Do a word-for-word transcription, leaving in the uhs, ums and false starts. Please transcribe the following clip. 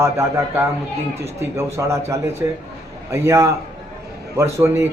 દાદા કાયમુદ્દીન ચિશ્તી ગૌશાળા ચાલે છે. અહીંયા વર્ષોની.